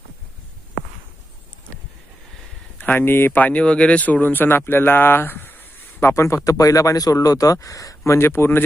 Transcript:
आणि पाणी वगैरे सोडून सण आपल्याला, आपण फक्त पहिलं पाणी सोडलं होतं, म्हणजे पूर्ण.